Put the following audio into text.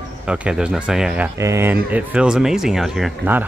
Okay, there's no sun, yeah. And it feels amazing out here. Not